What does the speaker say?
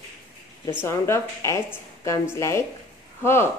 The sound of H comes like H.